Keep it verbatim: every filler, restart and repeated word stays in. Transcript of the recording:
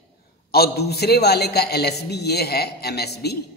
और दूसरे वाले का L S B ये है, M S B.